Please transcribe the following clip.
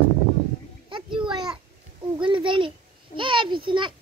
Yati waya ugana zaine. He bisinai.